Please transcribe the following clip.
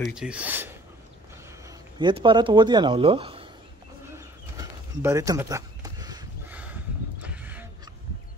ಏತ್ ಪಾರತ್ ಓದಿಯ ನಾವು ಬರೀತಾನತ್ತ.